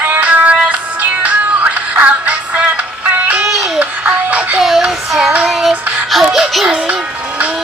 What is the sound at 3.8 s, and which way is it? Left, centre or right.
Music, right.